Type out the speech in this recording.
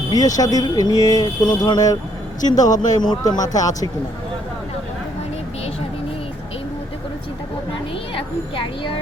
বিয়ে শাদীর নিয়ে কোনো ধরনের চিন্তা ভাবনা এই মুহূর্তে মাথায় আছে কিনা? না, বর্তমানে বিয়ে শাদী নিয়ে এই মুহূর্তে কোনো চিন্তা ভাবনা নেই। এখন ক্যারিয়ার।